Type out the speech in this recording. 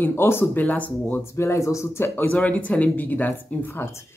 In also Bella's words, Bella is already telling Biggie that in fact